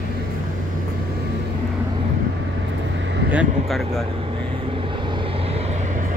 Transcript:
Yan pong karga namin.